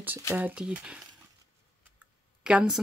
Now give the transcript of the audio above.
Die ganzen